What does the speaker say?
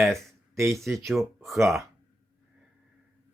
S1000H.